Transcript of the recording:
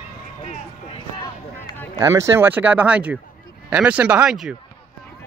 Emerson, watch the guy behind you. Emerson, behind you.